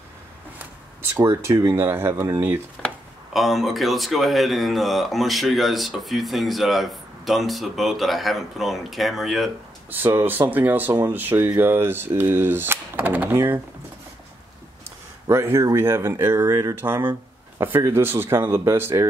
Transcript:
square tubing that I have underneath. Okay, let's go ahead and I'm going to show you guys a few things that I've done to the boat that I haven't put on camera yet. So something else I wanted to show you guys is in here. Right here we have an aerator timer. I figured this was kind of the best